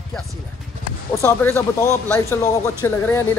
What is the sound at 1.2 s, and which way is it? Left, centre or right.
Speech, centre.